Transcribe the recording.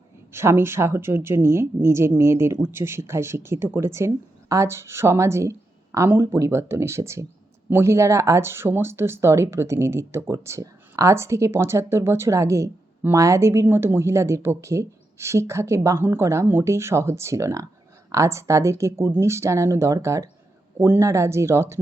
স্বামীর সাহচর্য নিয়ে নিজের মেয়েদের উচ্চশিক্ষায় শিক্ষিত করেছেন। আজ সমাজে আমূল পরিবর্তন এসেছে। মহিলারা আজ সমস্ত স্তরে প্রতিনিধিত্ব করছে। আজ থেকে ৭৫ বছর আগে মায়াদেবীর মতো মহিলাদের পক্ষে শিক্ষাকে বাহন করা মোটেই সহজ ছিল না। আজ তাদেরকে কুর্নিশ জানানো দরকার। কন্যারা যে রত্ন।